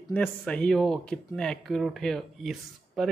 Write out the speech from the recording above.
कितने सही हो, कितने एक्यूरेट है, इस पर।